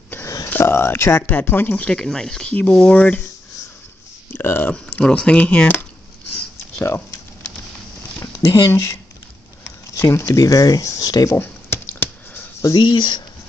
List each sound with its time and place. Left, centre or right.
0.2 s a sound: left
0.5 s speech: left
1.9 s speech: centre
4.3 s speech: left
4.7 s speech: centre
8.5 s speech: left
11.3 s a sound: left
12.7 s speech: left